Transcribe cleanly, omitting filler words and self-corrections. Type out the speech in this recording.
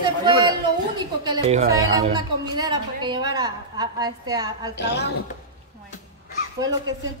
Fue lo único que le puse a él una comidera para que llevara al trabajo. Fue lo que siento.